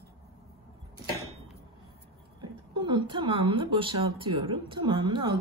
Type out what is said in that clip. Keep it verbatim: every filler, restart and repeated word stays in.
Evet, unun tamamını boşaltıyorum. Tamamını aldım.